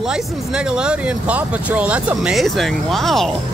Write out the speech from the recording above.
Licensed Nickelodeon Paw Patrol. That's amazing. Wow.